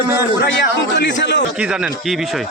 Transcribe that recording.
এখন তো নিছিল। কি জানেন কি বিষয়?